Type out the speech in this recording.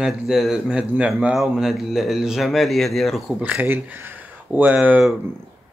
هاد النعمة ومن هاد الجمالية ديال ركوب الخيل. و.